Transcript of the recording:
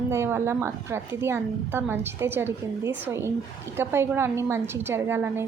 దయ వల్ల మాకు ప్రతిదీ అంతా మంచిదే జరిగింది. సో ఇకపై కూడా అన్నీ మంచిగా జరగాలని.